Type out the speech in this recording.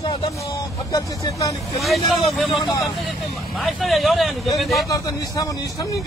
కబ్జా చేసి ఎట్లా నీకు మా ఇష్టం, మేము మొత్తం కబ్జా చేస్తే మా ఇష్టం. ఎవరయ్యా నువ్వు చెప్పేది? మాట్లాడుతా, నీ ఇష్టం, నీ ఇష్టం.